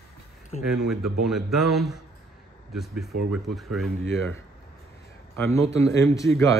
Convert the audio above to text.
And with the bonnet down, just before we put her in the air. I'm not an MG guy.